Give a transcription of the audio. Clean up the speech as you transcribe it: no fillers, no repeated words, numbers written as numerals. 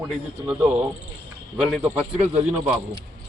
ఏదైతున్నదో ఇవాళ నీతో పత్రికలు చదివిన బాబు.